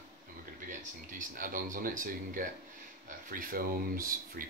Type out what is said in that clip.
And we're going to be getting some decent add-ons on it, so you can get free films, free